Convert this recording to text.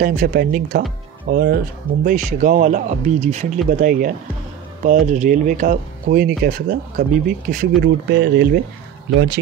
Time से pending था और मुंबई शिगांव वाला अभी रिसेंटली बताया गया है, पर रेलवे का कोई नहीं कह सकता, कभी भी किसी भी रूट पे रेलवे लॉन्चिंग।